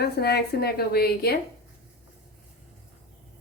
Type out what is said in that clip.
സ്നാക്സിനൊക്കെ ഉപയോഗിക്കാൻ.